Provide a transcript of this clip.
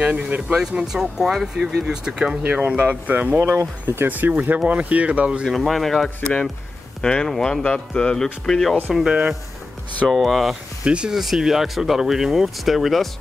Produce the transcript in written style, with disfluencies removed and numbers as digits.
Engine replacement, so quite a few videos to come here on that model. You can see we have one here that was in a minor accident and one that looks pretty awesome there. So this is a CV axle that we removed. Stay with us.